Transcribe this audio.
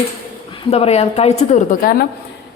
എന്താ പറയുക, കഴിച്ചു തീർത്തു. കാരണം